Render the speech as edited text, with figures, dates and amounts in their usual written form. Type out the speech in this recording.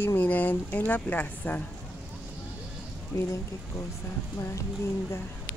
Y miren, en la plaza. Miren qué cosa más linda.